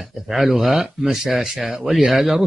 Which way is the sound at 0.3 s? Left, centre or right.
Centre.